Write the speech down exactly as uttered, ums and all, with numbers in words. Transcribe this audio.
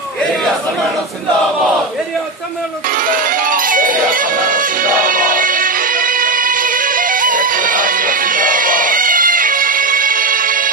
Area സമ്മേളനം സിന്ദാബാദ്. Area സമ്മേളനം.